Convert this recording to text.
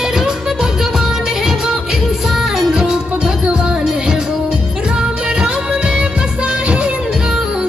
रूप भगवान है वो, इंसान रूप भगवान है वो। राम राम में बसा हिंदू।